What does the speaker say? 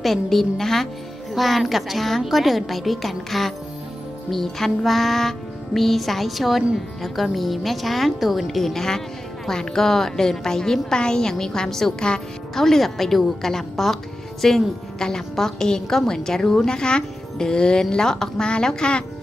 เป็นดินนะคะ ควานกับช้างก็เดินไปด้วยกันค่ะ มีธันวา มีสายชน แล้วก็มีแม่ช้างตัวอื่นๆนะคะ ควานก็เดินไปยิ้มไปอย่างมีความสุขค่ะ เขาเหลือบไปดูกะหล่ำป๊อก ซึ่งกะหล่ำป๊อกเองก็เหมือนจะรู้นะคะ เดินเลาะออกมาแล้วค่ะ